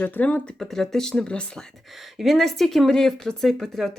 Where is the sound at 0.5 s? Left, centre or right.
Centre.